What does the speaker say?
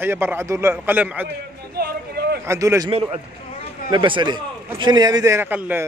هي برا عنده القلم، عنده الجمال وعنده لاباس عليه. شنو هذه دايرة قل؟